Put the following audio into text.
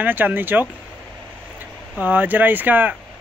है ना चांदनी चौक। ज़रा इसका।